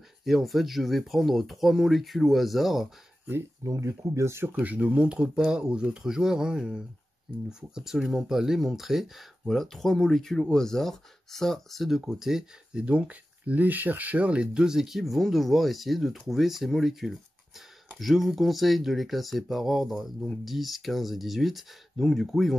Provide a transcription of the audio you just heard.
Et en fait, je vais prendre trois molécules au hasard. Et donc du coup, bien sûr que je ne montre pas aux autres joueurs, hein, il ne faut absolument pas les montrer. Voilà, trois molécules au hasard, ça c'est de côté. Et donc les chercheurs, les deux équipes vont devoir essayer de trouver ces molécules. Je vous conseille de les classer par ordre, donc 10, 15 et 18. Donc du coup, ils vont